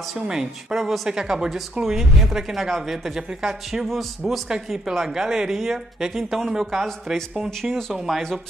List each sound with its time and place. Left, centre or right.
0.1 s a woman's voice: centre